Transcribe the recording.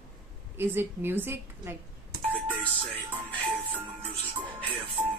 Is it music? Like They say I'm here for my music, here for my.